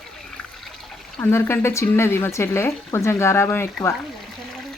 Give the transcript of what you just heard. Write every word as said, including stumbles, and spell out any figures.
అందరికంటే చిన్నది మా చెల్లె, కొంచెం గారాబం ఎక్కువ.